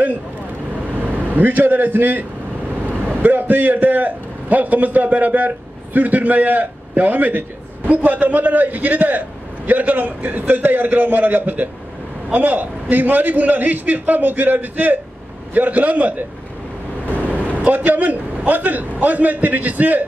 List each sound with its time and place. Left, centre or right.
1.0 s a man's voice: right
17.3 s a man's voice: right